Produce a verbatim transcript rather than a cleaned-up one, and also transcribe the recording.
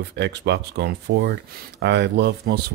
Xbox going forward. I love most of